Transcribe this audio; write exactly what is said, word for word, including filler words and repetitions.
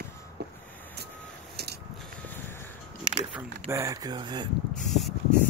You get from the back of it.